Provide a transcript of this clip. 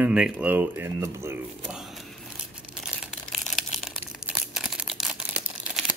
Nate Lowe in the blue.